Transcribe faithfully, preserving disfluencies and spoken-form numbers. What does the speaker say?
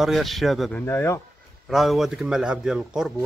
يا الشباب هنايا راه هو ديك الملعب ديال القرب.